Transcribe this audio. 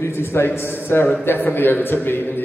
Beauty Stakes, Sarah definitely overtook me in the